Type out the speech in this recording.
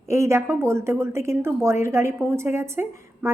এই দেখো, বলতে বলতে কিন্তু বরের গাড়ি পৌঁছে গেছে।